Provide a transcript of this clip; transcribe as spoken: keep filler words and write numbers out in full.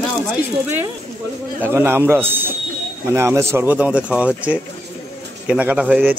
এখন আমরস মানে আমের শরবত আমাদের খাওয়া হচ্ছে, কেনাকাটা হয়ে গেছে।